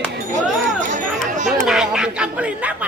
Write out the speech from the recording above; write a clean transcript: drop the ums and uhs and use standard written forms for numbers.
கப்பல் என்ன?